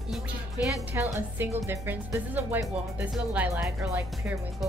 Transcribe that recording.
You can't tell a single difference. This is a white wall, this is a lilac or like periwinkle.